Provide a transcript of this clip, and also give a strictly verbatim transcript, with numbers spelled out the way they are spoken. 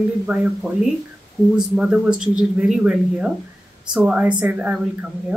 By a colleague whose mother was treated very well here. So I said I will come here.